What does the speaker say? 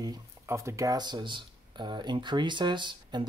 Of the gases increases, and